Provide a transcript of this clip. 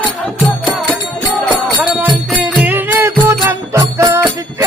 కరమంటిని నీకు దంతొక్క.